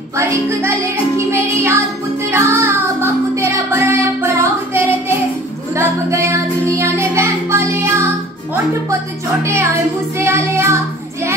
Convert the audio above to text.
पर एक गल रखी मेरी याद पुत्रा, बापू तेरा बड़ा प्राउड तेरे ते, तू दब गया दुनिया ने वहम पा लिया, उठ पुत छोटे आए मूसे आलिया।